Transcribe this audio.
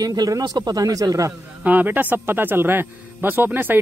Game खेल रहे हैं ना, उसको पता नहीं चल रहा। हाँ बेटा सब पता चल रहा है, बस वो अपने सही।